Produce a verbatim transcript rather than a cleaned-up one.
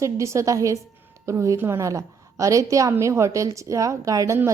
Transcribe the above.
दिसत आहेस. रोहित म्हणाला, अरे ते आम्ही हॉटेलच्या गार्डनमध्ये.